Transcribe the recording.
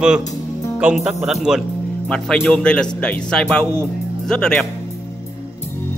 Công tắc và tắt nguồn. Mặt phay nhôm đây là đẩy size 3U rất là đẹp.